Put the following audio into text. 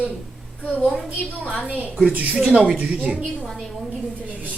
그 원기둥 안에. 그렇지, 휴지 나오겠지, 휴지. 원기둥 안에 원기둥 들어있는.